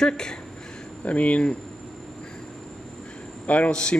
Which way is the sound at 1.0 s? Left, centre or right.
Left.